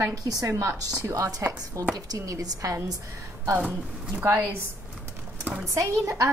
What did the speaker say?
Thank you so much to Arrtx for gifting me these pens. You guys are insane.